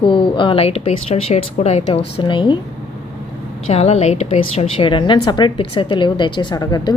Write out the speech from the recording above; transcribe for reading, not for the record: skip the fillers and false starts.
Light pastel shades కూడా అయితే వస్తున్నాయి. చాలా light pastel shade అండి. And separate pics అయితే లేవు, దయచేసి అడగద్దు.